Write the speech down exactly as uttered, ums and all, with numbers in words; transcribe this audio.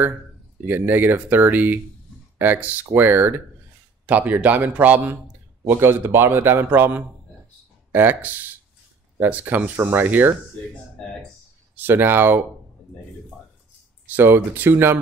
You get negative thirty x squared. Top of your diamond problem. What goes at the bottom of the diamond problem? X. X. That comes from right here. six x So now, and negative five x. so the two numbers.